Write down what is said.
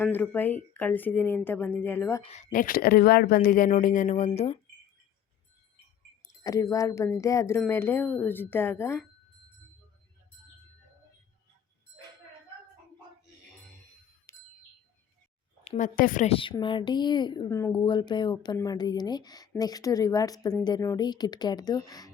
₹1 ಕಳಿಸಿದ್ದೀನಿ ಅಂತ ಬಂದಿದೆ ಅಲ್ವಾ. ನೆಕ್ಸ್ಟ್ ರಿವಾರ್ಡ್ ಬಂದಿದೆ ನೋಡಿ, ನನಗೊಂದು ರಿವಾರ್ಡ್ ಬಂದಿದೆ. ಅದ್ರ ಮೇಲೆ ಉಜ್ಜಿದಾಗ ಮತ್ತೆ ಫ್ರೆಶ್ ಮಾಡಿ Google pay open ಮಾಡಿದ್ದೀನಿ. ನೆಕ್ಸ್ಟು ರಿವಾರ್ಡ್ಸ್ ಬಂದಿದೆ ನೋಡಿ ಕಿಟ್ಕ್ಯಾಟ್ದು.